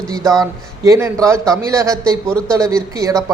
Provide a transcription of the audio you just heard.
தான். ஏனென்றால் தமிழகத்தை பொறுத்தளவிற்கு எடப்பாடி.